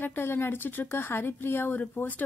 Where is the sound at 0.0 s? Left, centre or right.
Left.